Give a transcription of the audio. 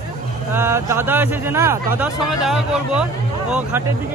দাদা এসেছে না, দাদার সঙ্গে দেখা করব। ও ঘাটের দিকে।